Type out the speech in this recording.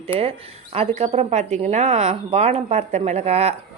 அதுக்கப்புறம் பார்த்திங்கன்னா வானம் பார்த்த மிளகா.